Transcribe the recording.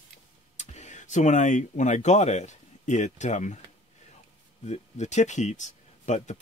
So when I got it, the tip heats, but the